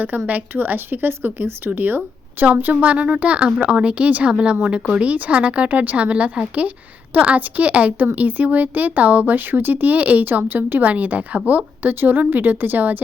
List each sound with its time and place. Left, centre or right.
0.5 s speech: right
2.8 s a woman's voice: right